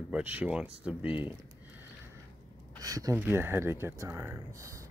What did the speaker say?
But she wants to be, she can be a headache at times.